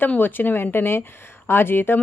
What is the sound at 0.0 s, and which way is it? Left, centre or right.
Speech, left.